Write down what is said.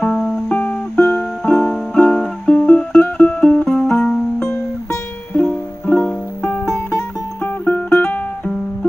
(no speech)